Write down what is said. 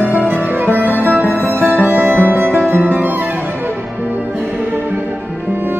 (no speech)